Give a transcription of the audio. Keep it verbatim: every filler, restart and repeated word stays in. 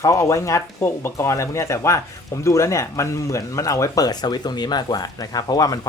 เขาเอาไว้งัดพวกอุปกรณ์อะไรพวกเนี้ยแต่ว่าผมดูแล้วเนี่ยมันเหมือนมันเอาไว้เปิดสวิตช์ตรงนี้มากกว่านะครับเพราะว่ามัน